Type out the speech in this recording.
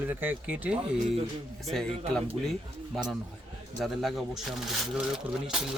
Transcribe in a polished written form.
কেটে এই ক্লামগুলি বানানো হয়। যাদের লাগে অবশ্যই আমাদের সাথে যোগাযোগ করবেন। স্টিল।